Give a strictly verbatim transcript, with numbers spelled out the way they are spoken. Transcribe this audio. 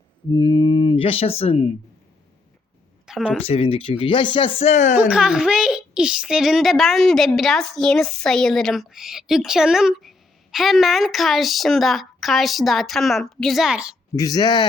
Hmm, yaşasın. Tamam. Çok sevindik çünkü. Yaşasın. Bu kahve işlerinde ben de biraz yeni sayılırım. Dükkanım hemen karşında. Karşıda. Tamam. Güzel. Güzel.